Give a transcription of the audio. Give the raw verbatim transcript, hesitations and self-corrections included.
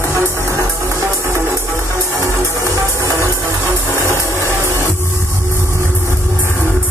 (no speech)